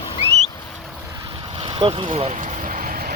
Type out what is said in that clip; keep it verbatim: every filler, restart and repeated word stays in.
Görürsünüz bunları.